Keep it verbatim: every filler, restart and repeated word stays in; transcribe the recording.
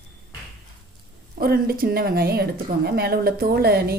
ஒரு ரெண்டு சின்ன வெங்காயம் எடுத்துக்கோங்க. மேலே உள்ள தோலை நீ.